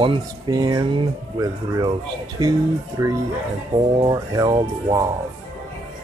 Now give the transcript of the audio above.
One spin with reels 2, 3, and 4 held wild.